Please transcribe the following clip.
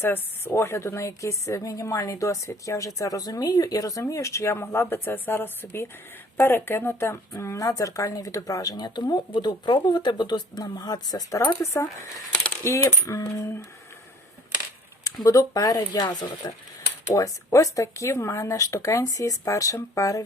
Це з огляду на якийсь мінімальний досвід, я вже це розумію і розумію, що я могла би це зараз собі перекинути на дзеркальне відображення. Тому буду пробувати, буду намагатися старатися і буду перев'язувати. Ось такі в мене штукенції з першим перев'язанням.